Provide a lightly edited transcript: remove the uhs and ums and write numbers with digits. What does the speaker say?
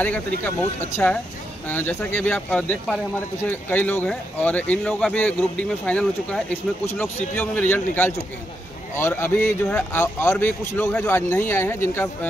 का तरीका बहुत अच्छा है। जैसा कि अभी आप देख पा रहे हैं हमारे पीछे कई लोग हैं और इन लोगों का भी ग्रुप डी में फाइनल हो चुका है। इसमें कुछ लोग सीपीओ में भी रिजल्ट निकाल चुके हैं और अभी जो है और भी कुछ लोग हैं जो आज नहीं आए हैं, जिनका।